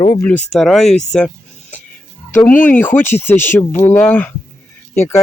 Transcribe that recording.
Роблю, стараюся. Тому і хочеться, щоб була якась.